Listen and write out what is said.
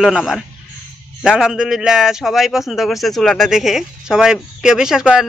না আমার। আলহামদুলিল্লাহ সবাই পছন্দ করছে চুলাটা দেখে, সবাই কেউ বিশ্বাস করে।